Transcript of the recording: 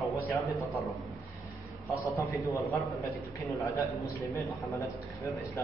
واسعة للتطرف، خاصة في دول الغرب التي تكن العداء للمسلمين وحملات التكفير.